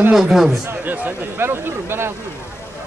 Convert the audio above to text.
Ediyoruz. Ben otururum, ben ayakta dururum.